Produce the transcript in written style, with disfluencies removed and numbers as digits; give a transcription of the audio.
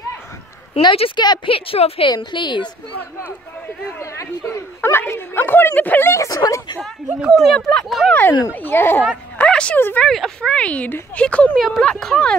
No, just get a picture of him, please. I'm calling the police on it. He called me a black cunt. Yeah. I actually was very afraid. He called me a black cunt.